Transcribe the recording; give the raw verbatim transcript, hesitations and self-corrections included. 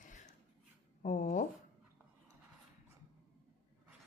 O.